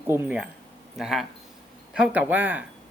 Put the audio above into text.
กุมเนี่ยนะฮะ เท่ากับว่า